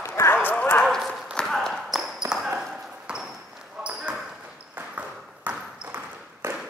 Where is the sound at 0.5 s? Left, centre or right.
Left.